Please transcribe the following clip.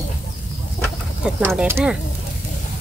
Thịt màu đẹp ha.